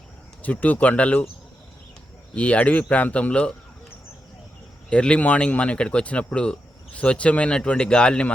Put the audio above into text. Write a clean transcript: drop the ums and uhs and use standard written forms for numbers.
చుట్టూ కొండలు, ఈ అడవి ప్రాంతంలో ఎర్లీ మార్నింగ్ మనం ఇక్కడికి వచ్చినప్పుడు స్వచ్ఛమైనటువంటి గాలిని.